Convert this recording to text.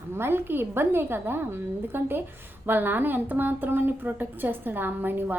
అమ్మాయిలకి ఇబ్బందే కదా. ఎందుకంటే వాళ్ళ నాన్న ఎంత మాత్రమని ప్రొటెక్ట్ చేస్తాడు ఆ అమ్మాయిని.